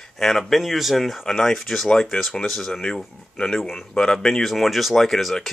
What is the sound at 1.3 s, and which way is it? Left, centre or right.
Speech, centre.